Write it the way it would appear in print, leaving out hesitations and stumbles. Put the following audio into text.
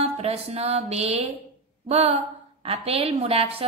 પ્રશ્ન 2 બ, આપેલ મૂળાક્ષર.